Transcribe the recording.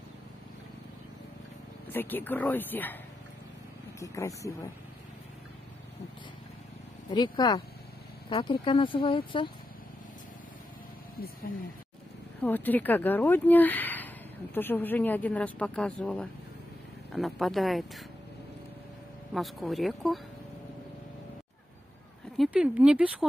Такие грозди. Такие красивые. Вот. Река. Как река называется? Без понятия. Вот река Городня. Тоже уже не один раз показывала. Она впадает в Москву-реку. Не.